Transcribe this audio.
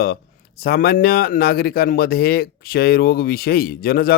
सामान्य नागरिकांमध्ये क्षयरोगविषयी जनजागृती.